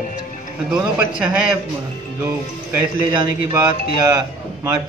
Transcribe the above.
तो दोनों पक्ष हैं, जो कैश ले जाने की बात या मारपीट।